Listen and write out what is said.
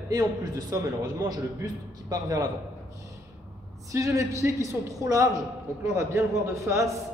Et en plus de ça, malheureusement, j'ai le buste qui part vers l'avant. Si j'ai mes pieds qui sont trop larges, donc là on va bien le voir de face.